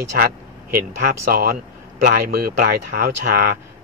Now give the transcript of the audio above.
ชัด เห็นภาพซ้อน ปลายมือปลายเท้าชา